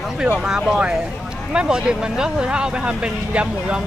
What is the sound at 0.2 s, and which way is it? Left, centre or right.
Speech, centre.